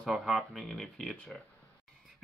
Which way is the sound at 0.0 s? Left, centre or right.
Centre.